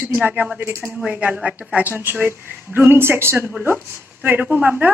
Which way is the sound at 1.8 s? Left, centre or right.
Right.